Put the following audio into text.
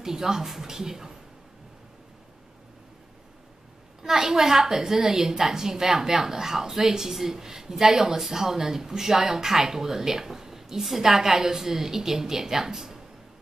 底妆好服帖哦。那因为它本身的延展性非常非常的好，所以其实你在用的时候呢，你不需要用太多的量，一次大概就是一点点这样子。